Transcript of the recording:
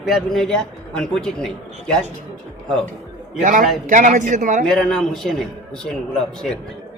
रुपया भी नहीं लिया और कुछ नहीं क्या हो। क्या नाम है चीज़ तुम्हारा? मेरा नाम हुसैन है, हुसैन गुलाब शेख।